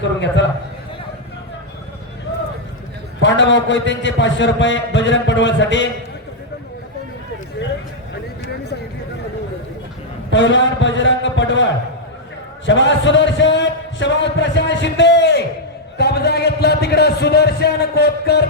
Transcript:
करून घ्या. चला, पांडुभाऊ कोयतेंचे 500 रुपये बजरंग पडवळसाठी. पैलवान बजरंग पडवळ. शबास सुदर्शन, शबास प्रशांत शिंदे. कब्जा घेतला तिकडे सुदर्शन कोतकर.